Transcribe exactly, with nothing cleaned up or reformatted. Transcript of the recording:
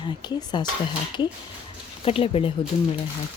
ಹಾಕಿ, ಸಾಸಿವೆ ಹಾಕಿ, ಕಡಲೆಬೇಳೆ, ಉದ್ದಿನಬೇಳೆ ಹಾಕಿ.